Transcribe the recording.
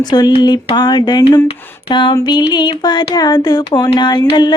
சொல்லி பாடணும். நாவிலே வராது போனால் நல்ல.